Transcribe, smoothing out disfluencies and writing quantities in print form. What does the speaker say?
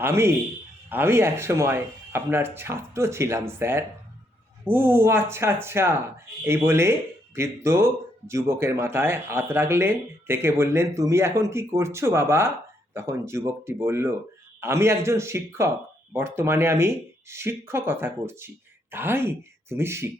আমি একসময় আপনার ছাত্র ছিলাম স্যার। ও আচ্ছা আচ্ছা, এই বলে বৃদ্ধ যুবকের মাথায় হাত রাখলেন, থেকে বললেন, তুমি এখন কি করছো বাবা? তখন যুবকটি বলল, আমি একজন শিক্ষক, বর্তমানে আমি শিক্ষকতা করছি। তাই তুমি?